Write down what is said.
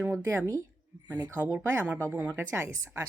মধ্যে আমি মানে খবর পাই আমার বাবু আমার কাছে।